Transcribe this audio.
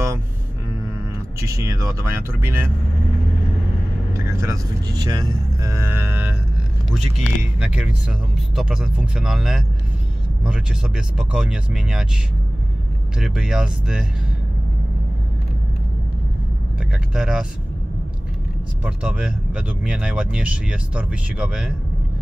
Ciśnienie do ładowania turbiny. Tak jak teraz widzicie, guziki na kierownicy są 100% funkcjonalne. Możecie sobie spokojnie zmieniać tryby jazdy. Tak jak teraz. Sportowy. Według mnie najładniejszy jest tor wyścigowy.